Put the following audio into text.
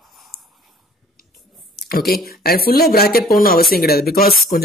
Okay, and ஃபுல்லா bracket போடணும் அவசியம் கிடையாது, because கொஞ்சம்.